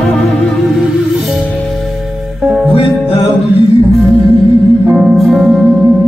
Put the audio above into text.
Without you.